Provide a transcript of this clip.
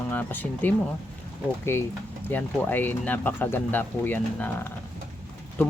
Mga pasyente mo, okay, yan po ay napakaganda po yan na.